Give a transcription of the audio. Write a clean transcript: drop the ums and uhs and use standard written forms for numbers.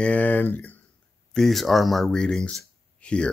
And these are my readings here.